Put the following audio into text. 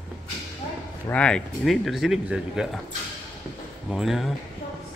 Right, ini dari sini bisa juga mallnya.